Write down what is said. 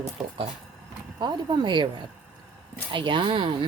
Luto ka. Ah, di ba mahirap? Ayan.